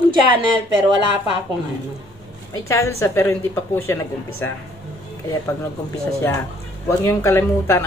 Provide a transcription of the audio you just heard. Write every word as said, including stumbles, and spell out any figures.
Channel, pero wala pa akong ano. May channel siya pero hindi pa po siya nag-umpisa. Kaya pag nag-umpisa siya, huwag niyong kalimutan.